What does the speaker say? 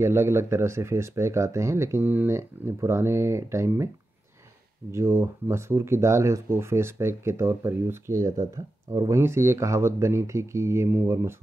अलग अलग तरह से फेस पैक आते हैं, लेकिन पुराने टाइम में जो मसूर की दाल है उसको फेस पैक के तौर पर यूज़ किया जाता था और वहीं से ये कहावत बनी थी कि ये मुँह और मसूर।